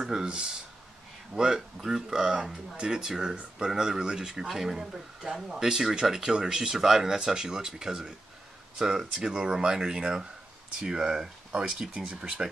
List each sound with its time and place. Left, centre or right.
0.0 s a sound: centre
1.3 s speech: centre
4.5 s speech: centre